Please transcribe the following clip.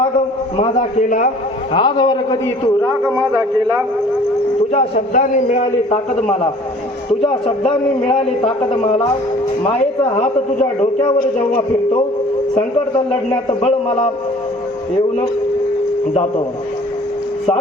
राग माझा केला, आजवर कधी तू राग माझा केला. तुझ्या शब्दाने मिळाली ताकद मला, तुझ्या शब्दांनी मिळाली ताकद मला. मायेचा हात तुझ्या डोक्यावर जेव्हा फिरतो, संकट लढण्यात बळ मला येऊन जातो.